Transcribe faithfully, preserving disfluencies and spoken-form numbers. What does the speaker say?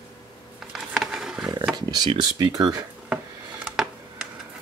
There, can you see the speaker?